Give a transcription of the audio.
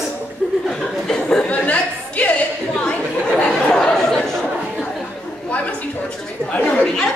The next skit. Why? Why must you torture me? I don't.